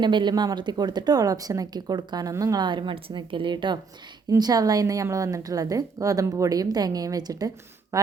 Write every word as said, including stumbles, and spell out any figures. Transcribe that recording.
പിന്നെ ബെല്ലും അമർത്തി കൊടുത്തിട്ട് ഓൾ ഓപ്ഷൻ നെക്കി കൊടുക്കാനൊന്നും നിങ്ങളാരും മടിച്ച് നിൽക്കല്ലേ കേട്ടോ. ഇൻഷാല്ലാ ഇന്ന് നമ്മൾ വന്നിട്ടുള്ളത് ഗോതമ്പ് പൊടിയും തേങ്ങയും വെച്ചിട്ട്.